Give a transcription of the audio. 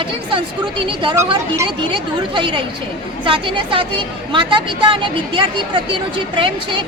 પ્રાચીન સંસ્કૃતિની ધરોહર ધીરે ધીરે દૂર થઈ રહી છે. સાથે ને સાથે માતા પિતા અને વિદ્યાર્થી પ્રત્યેનો જે પ્રેમ છે.